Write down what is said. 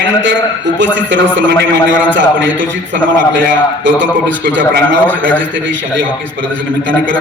त्यानंतर उपस्थित सर्व सन्मान्य मान्यवरांचा आपण यथोचित सन्मान आपल्या या गौतम पब्लिक स्कूलच्या प्रांगणावर राज्यस्तरीय शालेय हॉकी स्पर्धेच्या निमित्ताने करत.